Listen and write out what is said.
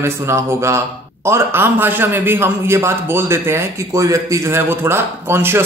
में सुना होगा, और आम भाषा में भी हम ये बात बोल देते हैं कि कोई व्यक्ति जो है वो थोड़ा कॉन्शियस।